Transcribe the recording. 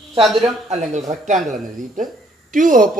ചതുരം അല്ലെങ്കിൽ റെക്റ്റാങ്കിൾ എന്ന് എഴുതിയിട്ട് ടു.